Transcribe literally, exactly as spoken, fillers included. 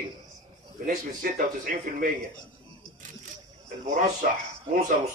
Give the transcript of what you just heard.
بنسبة ستة وتسعين في المية المرشح موسى.